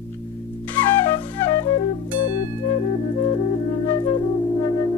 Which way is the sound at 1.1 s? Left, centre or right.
Centre.